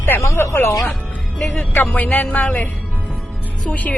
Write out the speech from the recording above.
แต่มั่งเหอะขอร้องอ่ะ นี่คือกำไว้แน่นมากเลย สู้ชีวิต